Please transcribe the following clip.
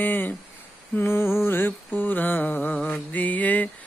नूरपुरा दिए।